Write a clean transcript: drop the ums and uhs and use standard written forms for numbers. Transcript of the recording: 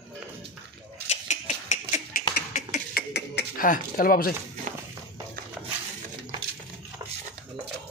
हाँ, चल वापस।